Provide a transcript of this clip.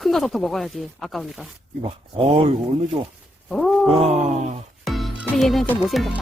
큰 거서부터 먹어야지. 아까우니까. 이거 봐. 어이구, 얼마나 좋아. 오. 와. 근데 얘는 좀 못생겼다.